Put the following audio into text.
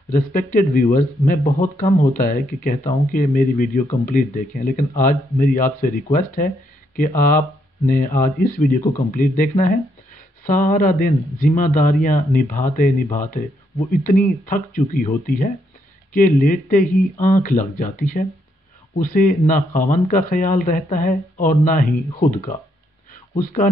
Respected viewers, मैं बहुत कम होता है कि कहता हूँ कि मेरी वीडियो कंप्लीट देखें, लेकिन आज मेरी आपसे रिक्वेस्ट है कि आपने आज इस वीडियो को कंप्लीट देखना है। सारा दिन जिम्मेदारियां निभाते निभाते वो इतनी थक चुकी होती है कि लेटते ही आंख लग जाती है। उसे ना खाविंद का ख्याल रहता है और ना ही खुद का। उसका।